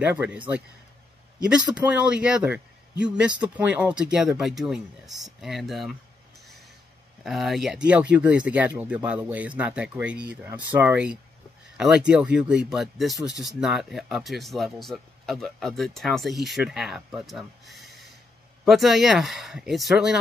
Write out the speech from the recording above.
Whatever it is. Like, you missed the point altogether. You missed the point altogether by doing this. And, yeah, D.L. Hughley is the Gadgetmobile, by the way, is not that great either. I'm sorry. I like D.L. Hughley, but this was just not up to his levels of the talents that he should have. But yeah, it's certainly not.